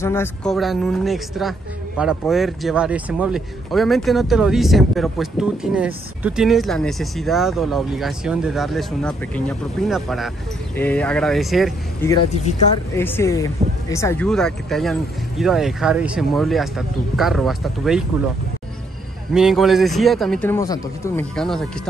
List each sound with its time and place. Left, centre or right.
0.0 s speech: centre
12.1 s speech: left
12.9 s speech: centre
19.3 s speech: centre